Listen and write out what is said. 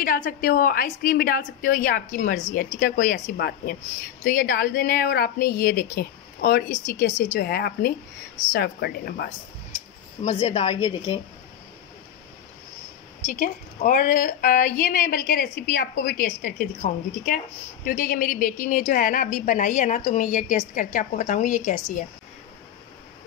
डाल सकते हो, आइसक्रीम भी डाल सकते हो, ये आपकी मर्ज़ी है, ठीक है, कोई ऐसी बात नहीं है। तो ये डाल देना है और आपने ये देखें और इस तरीके से जो है आपने सर्व कर लेना, बस मज़ेदार। ये देखें, ठीक है। और ये मैं बल्कि रेसिपी आपको भी टेस्ट करके दिखाऊंगी, ठीक है, क्योंकि ये मेरी बेटी ने जो है ना अभी बनाई है ना, तो मैं ये टेस्ट करके आपको बताऊंगी ये कैसी है।